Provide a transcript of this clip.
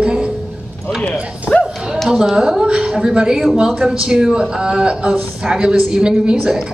Okay. Oh yeah. Hello, everybody. Welcome to a fabulous evening of music.